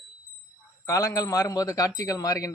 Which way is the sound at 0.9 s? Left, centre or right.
Left.